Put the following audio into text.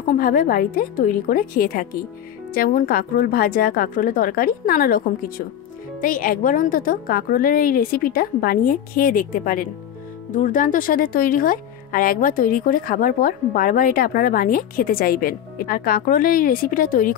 রকমভাবে বাড়িতে তৈরি করে খেয়ে থাকি, যেমন কাঁকরোল ভাজা, কাঁকরোলের তরকারি, নানা রকম কিছু। তাই একবার অন্তত কাঁকরোলের এই রেসিপিটা বানিয়ে খেয়ে দেখতে পারেন, দুর্দান্ত স্বাদে তৈরি হয়। আর একবার তৈরি করে খাবার পর বারবার এটা আপনারা বানিয়ে খেতে চাইবেন। আর কাঁকরোলের এই রেসিপিটা তৈরি